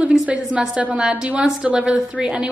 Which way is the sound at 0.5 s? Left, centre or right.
Centre.